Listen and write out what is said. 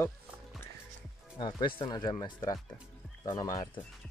Ah, questa è una gemma estratta da una Marta.